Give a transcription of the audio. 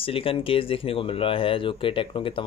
Silicon case देखने को मिल रहा है जो कि टेक्नो के।